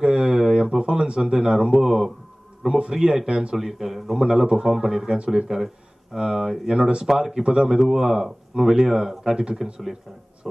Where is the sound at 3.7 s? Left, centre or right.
Centre.